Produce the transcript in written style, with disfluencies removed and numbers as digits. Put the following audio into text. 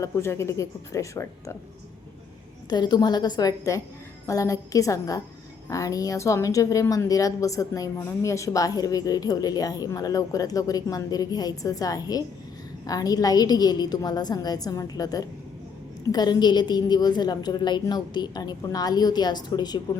पूजा केली की खूप फ्रेश वाटतं. तर तुम्हाला कसं वाटतं आहे मला नक्की सांगा. आणि स्वामींचे फ्रेम मंदिरात बसत नाही म्हणून मी अशी बाहेर वेगळी ठेवलेली आहे. मला लवकरात लवकर एक मंदिर घ्यायचंच आहे. आणि लाईट गेली तुम्हाला सांगायचं म्हटलं तर, कारण गेले 3 दिवस झालं आमच्याकडे लाईट नव्हती आणि पुन्हा आली होती आज थोडीशी, पुन्हा.